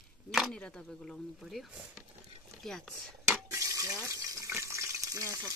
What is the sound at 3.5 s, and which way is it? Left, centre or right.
Water, right.